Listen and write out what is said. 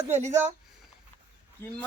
મેલી જા. કિંમત.